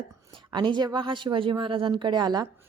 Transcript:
आणि जेव्हा हा शिवाजी महाराजांकडे आला.